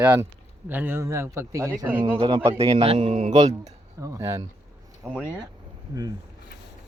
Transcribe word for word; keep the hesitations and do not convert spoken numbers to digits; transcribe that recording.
Ayan. Ganun ang pagtingin sa Mm, ganun ang pagtingin ng gold. Oo. Ayan. Ang muli na. Mm.